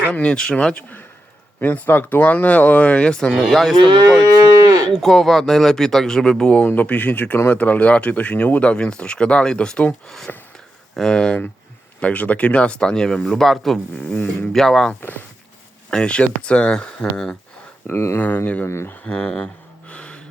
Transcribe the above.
Nie trzymać. Więc to aktualne, ja jestem w okolicy Łukowa, najlepiej tak, żeby było do 50 km, ale raczej to się nie uda, więc troszkę dalej, do 100. Także takie miasta, nie wiem, Lubartów, Biała, Siedlce, nie wiem,